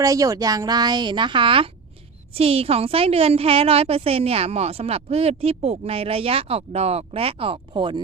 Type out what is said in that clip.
ประโยชน์อย่างไรนะคะ ฉี่ของไส้เดือนแท้100%เนี่ยเหมาะสำหรับพืชที่ปลูกในระยะออกดอกและออกผล